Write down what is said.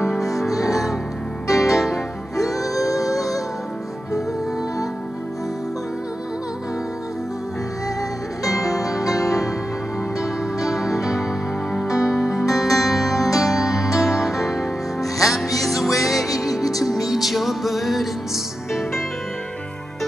Happy is the way to meet your burdens.